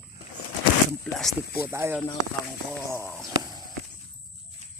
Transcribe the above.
Isang plastic po tayo ng kangkong.